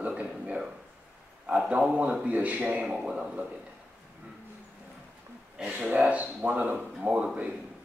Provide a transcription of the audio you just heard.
Look in the mirror. I don't want to be ashamed of what I'm looking at. And so that's one of the motivating.